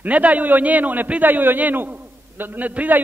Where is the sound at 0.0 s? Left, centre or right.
Right.